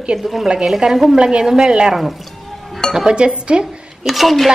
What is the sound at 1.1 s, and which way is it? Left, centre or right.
Speech, right.